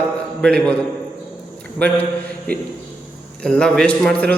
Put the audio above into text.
ಬೆಳಿಬೋದು. ಬಟ್ ಎಲ್ಲ ವೇಸ್ಟ್ ಮಾಡ್ತಿರೋದು.